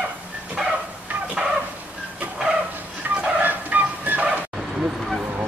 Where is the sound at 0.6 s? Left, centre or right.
Centre.